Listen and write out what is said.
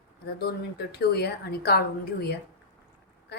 आता 2 मिनटं ठेवूया आणि काढून घेऊया.